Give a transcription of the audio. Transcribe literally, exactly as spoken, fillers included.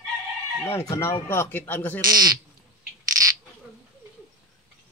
Nay, kanaog ka, kitaan ka si ring.